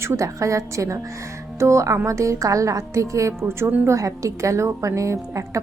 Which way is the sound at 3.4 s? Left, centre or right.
Right.